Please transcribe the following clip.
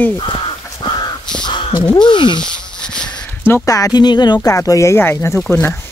โอ้ย นกกาที่นี่ก็นกกาตัวใหญ่ๆนะทุกคนนะ